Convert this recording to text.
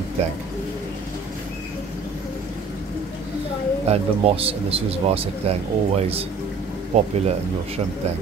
Tank. And the moss in the Suswasser tank, always popular in your shrimp tank.